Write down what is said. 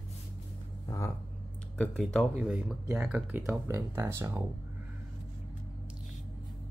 Đó, cực kỳ tốt quý vị, mức giá cực kỳ tốt để chúng ta sở hữu.